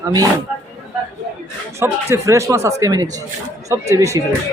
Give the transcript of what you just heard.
আমি সবচেয়ে ফ্রেশ মাছ আজকে আমি নিচ্ছি, সবচেয়ে বেশি ফ্রেশ।